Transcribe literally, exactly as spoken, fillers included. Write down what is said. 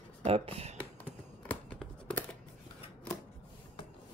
Hop.